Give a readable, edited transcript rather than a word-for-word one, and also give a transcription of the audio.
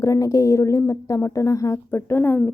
ಒಗ್ಗರಣೆಗೆ ಈರುಳ್ಳಿ ಮತ್ತು ಟೊಮೊಟೊನ ಹಾಕಿಬಿಟ್ಟು ನಾವು.